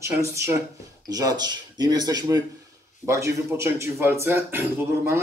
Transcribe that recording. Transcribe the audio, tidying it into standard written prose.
Częstsze, rzadsze. Im jesteśmy bardziej wypoczęci w walce, to normalne.